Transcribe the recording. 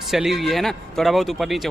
चली हुई है ना, थोड़ा बहुत ऊपर नीचे।